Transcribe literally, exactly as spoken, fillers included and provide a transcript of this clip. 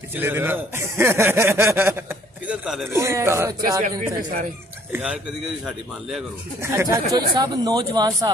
पिछले दिन। किधर ताले? चार दिन। यार, कभी कभी ਸਾਡੀ ਮੰਨ ਲਿਆ ਕਰੋ। अच्छा चौधरी साहब, नौजवान साहब।